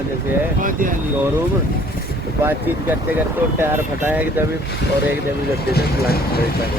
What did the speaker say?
जैसे है। हाँ जी, हाँ जी। शोरूम। तो बातचीत करते करते वो टायर फटा एकदम ही और एकदम ही गड्ढे से पलट।